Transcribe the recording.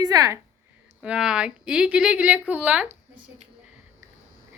Güzel. Bak, iyi güle güle kullan. Teşekkürler.